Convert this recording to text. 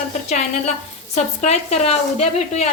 तर चॅनलला सबस्क्राईब करा. उद्या भेटूया.